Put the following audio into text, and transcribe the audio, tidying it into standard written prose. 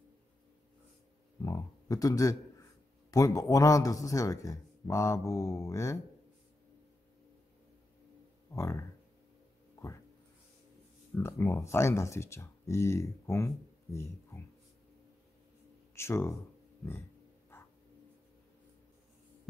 뭐 이것도 이제 원하는 대로 쓰세요. 이렇게 마부의 얼굴, 뭐 사인도 할 수 있죠. 2020 추니.